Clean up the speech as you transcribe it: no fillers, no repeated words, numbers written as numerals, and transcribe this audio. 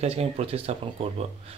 আজকে আমি প্রতিস্থাপন করব।